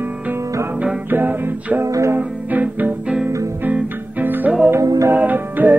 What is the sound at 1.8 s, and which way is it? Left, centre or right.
Music, right.